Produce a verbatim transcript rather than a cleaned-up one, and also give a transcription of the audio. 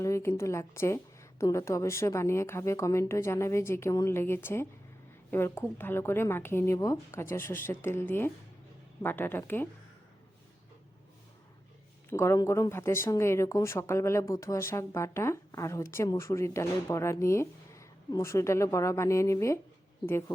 ভালোই কিন্তু লাগছে। তোমরা তো অবশ্যই বানিয়ে খাবে, কমেন্টও জানাবে যে কেমন লেগেছে। এবার খুব ভালো করে মাখিয়ে নেব কাঁচা সর্ষের তেল দিয়ে বাটাটাকে। গরম গরম ভাতের সঙ্গে এরকম সকালবেলা বথুয়া শাক বাটা আর হচ্ছে মুসুরির ডালের বড়া নিয়ে মুসুরির ডালের বড়া বানিয়ে নেবে। দেখো।